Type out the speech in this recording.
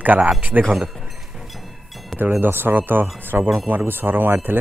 Art ଦେଖନ୍ତୁ। ଯେତେବେଳେ ଦଶରଥ ଶ୍ରବଣ କୁମାରକୁ ଶର ମାରିଥିଲେ।